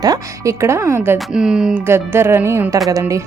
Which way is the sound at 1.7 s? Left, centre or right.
Right.